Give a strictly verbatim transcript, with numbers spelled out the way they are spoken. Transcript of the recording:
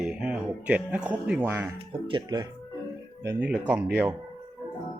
ห้าหกเจ็ดครบดีกว่า ครบเจ็ดเลย แต่นี้เหลือกล่องเดียว